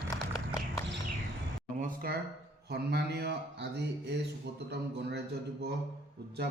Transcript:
নমস্কাৰ সন্মানীয়, আজি এই 74তম গণৰাজ্য দিৱস উদযাপন।